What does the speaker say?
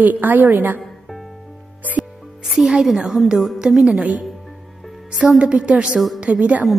ꯑꯥ ꯌꯧꯔꯦꯅ꯫ ꯁꯤ ꯍꯥꯏꯗꯨꯅ ꯑꯍꯨꯝꯗꯨ ꯇꯨꯃꯤꯟꯅ ꯅꯣꯛꯏ꯫ ꯁꯣꯝꯗ ꯚꯤꯛꯇꯔꯁꯨ ꯊꯣꯏꯕꯤꯗ ꯑꯃꯨꯛ꯫